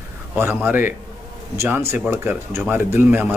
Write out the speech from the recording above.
और हमारे जान से बढ़कर जो हमारे दिल में हमारा।